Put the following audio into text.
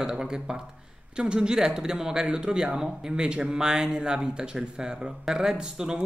Da qualche parte. Facciamoci un giretto, vediamo magari lo troviamo. Invece mai nella vita c'è il ferro. Il redstone.